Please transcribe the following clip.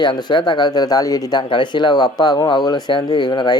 அந்த ஸ்வேதா காலத்தில் தாலி கட்டிட்டான். கடைசியில் அவங்க அப்பாவும் அவங்களும் சேர்ந்து இவனை.